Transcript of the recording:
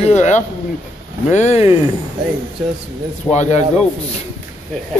Yeah, African man. Hey, trust me. That's why I got goats.